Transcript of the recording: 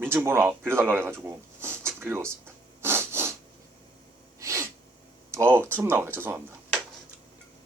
민증번호 빌려달라 해가지고 빌려줬습니다. 트름 나오네. 죄송합니다.